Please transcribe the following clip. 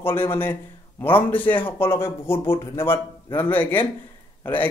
সকলোৱে মানে মৰম দিছে, সকলোকে বহুত বহুত ধন্যবাদ জনালোঁ এগেইন। আৰু।